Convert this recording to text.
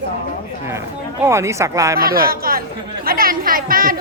โอ้อันนี้สักลายมาด้วย ก่อนมาดันถ่ายป้า